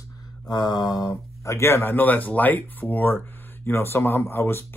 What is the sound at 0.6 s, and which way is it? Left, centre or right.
Speech, left.